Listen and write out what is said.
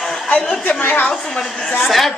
I looked at my house and what a disaster.